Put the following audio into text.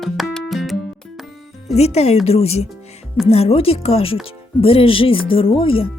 Вітаю, друзі! В народі кажуть: бережи здоров'я.